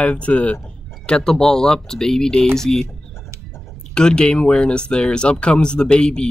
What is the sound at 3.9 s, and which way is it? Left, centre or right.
Speech, centre.